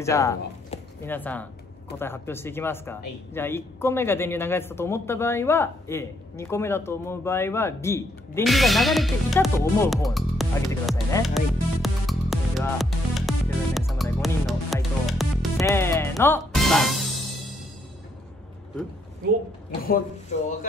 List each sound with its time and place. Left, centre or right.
0.0 s speech: centre
19.8 s speech: left